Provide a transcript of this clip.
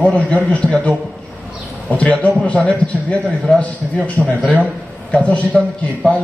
Γεώργιος Τριαντόπουλος. Ο Τριαντόπουλος ανέπτυξε ιδιαίτερη δράση στη δίωξη των Εβραίων, καθώς ήταν και υπάλληλος.